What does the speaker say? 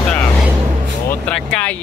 Otra calle.